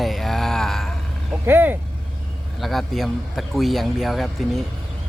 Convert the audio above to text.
โอเค แล้วก็เตรียมตะกุยอย่างเดียวครับทีนี้